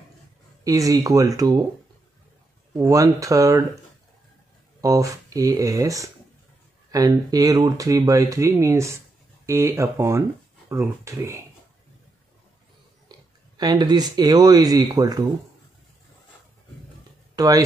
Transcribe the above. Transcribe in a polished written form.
is equal to 1/3 of AS, and A root 3 by 3 means A upon root 3, and this AO is equal to twice.